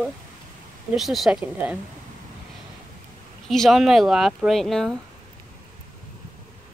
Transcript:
This is the second time. He's on my lap right now.